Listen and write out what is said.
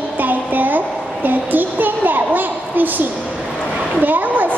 Entitled The Kitten That Went Fishing. There was